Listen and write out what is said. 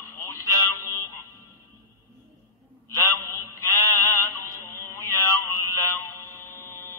أنفسهم لو كانوا يعلمون.